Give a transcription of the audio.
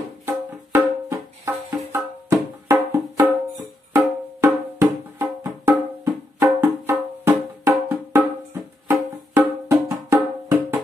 (no speech)